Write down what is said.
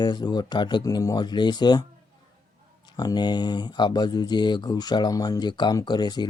જુઓ, ટાઢકની મોજ લે છે. અને આ બાજુ જે ગૌશાળામાં જે કામ કરે છે.